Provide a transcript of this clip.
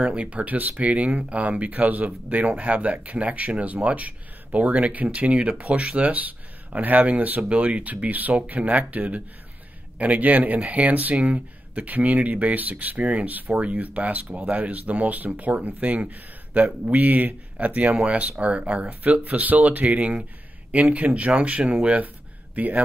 Currently participating because of they don't have that connection as much. But we're going to continue to push this on having this ability to be so connected and again enhancing the community-based experience for youth basketball. That is the most important thing that we at the MYS are facilitating in conjunction with the